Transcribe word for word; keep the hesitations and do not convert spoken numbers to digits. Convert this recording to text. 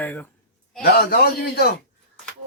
দাঁড়াও দাঁড়াও, তুমি তো।